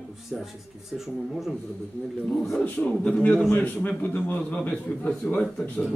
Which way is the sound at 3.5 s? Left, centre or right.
Left.